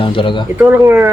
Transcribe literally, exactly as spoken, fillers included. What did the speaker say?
Talaga. Ito lang.